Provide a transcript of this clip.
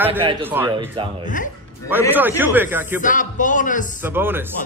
大概就只有一张而已。哎，不错，Cubic 啊，Cubic。 Sabonis。 Sabonis。